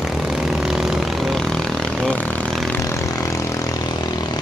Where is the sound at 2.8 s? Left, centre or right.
Left.